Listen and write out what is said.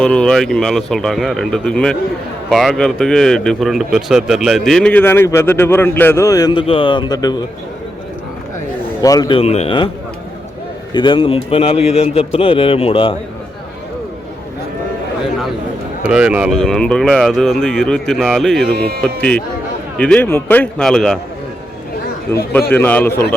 ரூபாய்க்கு மேலே சொல்கிறாங்க. ரெண்டுத்துக்குமே பார்க்கறதுக்கு டிஃப்ரெண்ட் பெருசாக தெரில. దీనికి దానికి పెద్ద డిఫరెంట్ లేదు. ఎందుకు అంత క్వాలిటీ ఉంది? ఇదెంత 34, ఇదెంత చెప్తున్నా? 23? 24 நண்பர்களே. அது வந்து 24, இது 30, இது 34ஆ? இது 34 சொல்கிறாங்க.